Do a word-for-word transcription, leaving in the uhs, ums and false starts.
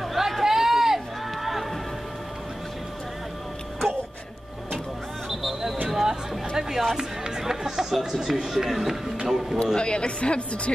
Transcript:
Goal! That'd be awesome. That'd be awesome. Substitution, Northwood. Oh yeah, they're substituting.